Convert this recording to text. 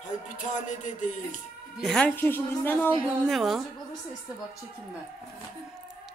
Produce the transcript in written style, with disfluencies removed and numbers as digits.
Hayır, bir tane de değil. Her çeşidinden aldım, ne var? Olacak olursa iste bak, çekinme.